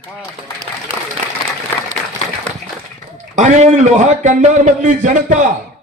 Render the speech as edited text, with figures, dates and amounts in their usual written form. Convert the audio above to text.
आणि म्हणून लोहा कंधार मधली जनता.